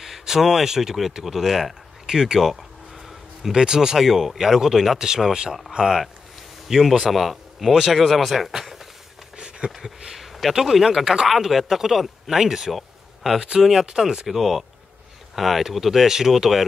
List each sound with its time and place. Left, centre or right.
0.0 s speech: centre
2.0 s speech: centre
3.5 s speech: centre
9.7 s speech: centre
11.2 s speech: centre
12.7 s a sound: centre
13.4 s speech: centre